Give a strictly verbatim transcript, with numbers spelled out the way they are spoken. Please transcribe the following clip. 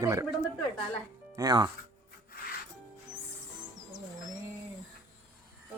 മരം. ഇവിടെ തൊട്ട് വെട്ടാ അല്ലേ? ഏ ആ. മോനെ.